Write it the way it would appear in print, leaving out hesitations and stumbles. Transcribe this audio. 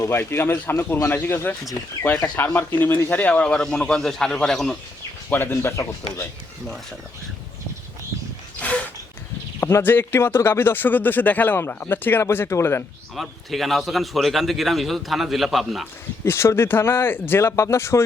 ভাই কি আমি সামনে কুরবানি এসে গেছে, কয়েকটা সার মার কিনে মেনে সারি, আবার আবার মনে করেন যে সারের পরে এখন কয়টা দিন ব্যবসা করতে হবে ভাই। মাশাআল্লাহ। আপনার যে একটি মাত্র গাভী দর্শকের উদ্দেশ্যে দেখালাম আমরা, আপনার ঠিকানা পয়সা একটু বলে দেন। আমার ঠিকানা হচ্ছে কারণ সরেকান্দি গ্রাম, ঈশ্বরদী থানা, জেলা পাবনা। ঈশ্বরদী থানা, জেলা পাবনা।